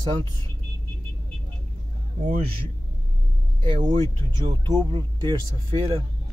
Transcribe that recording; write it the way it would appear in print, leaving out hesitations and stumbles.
Santos. Hoje é 8 de outubro, terça-feira.